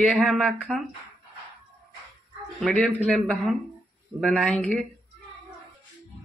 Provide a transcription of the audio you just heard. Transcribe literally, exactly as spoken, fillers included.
ये है मक्खन, मीडियम फ्लेम पर हम बनाएंगे।